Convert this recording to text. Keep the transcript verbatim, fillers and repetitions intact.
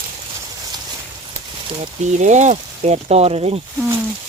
แปดปีแล้วแปดต่อเลยนี่ อืม